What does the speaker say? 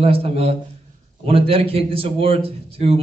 Last time, I want to dedicate this award to